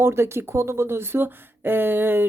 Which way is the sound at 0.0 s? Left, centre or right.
Right.